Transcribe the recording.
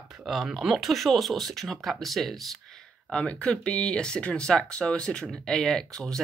I'm not too sure what sort of Citroen hubcap this is. It could be a Citroen Saxo, a Citroen AX or